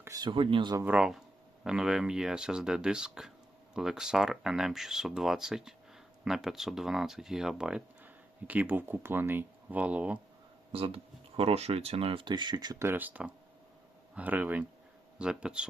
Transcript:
Сьогодні забрав NVMe SSD диск Lexar NM620 на 512 ГБ, який був куплений в Allo за хорошою ціною в 1400 гривень за 500.